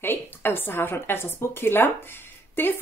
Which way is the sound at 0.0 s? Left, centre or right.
Left.